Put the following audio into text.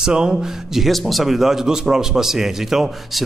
São de responsabilidade dos próprios pacientes. Então, se